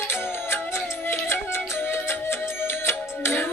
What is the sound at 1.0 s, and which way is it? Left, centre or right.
Music, left.